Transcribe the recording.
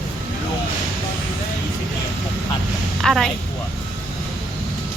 ลุงศรีสะเกษ6,000 อะไร กลัว